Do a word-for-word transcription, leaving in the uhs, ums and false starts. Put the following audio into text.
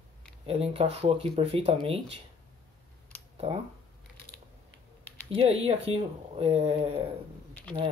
Ela encaixou aqui perfeitamente, tá? E aí aqui, é, né,